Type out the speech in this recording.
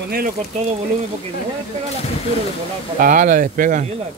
Ponerlo con todo volumen porque no va a pegar la pintura de volar para Ah, la despega.